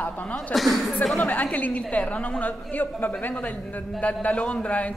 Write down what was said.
No? Cioè, secondo me anche l'Inghilterra, no? Io vabbè, vengo da Londra in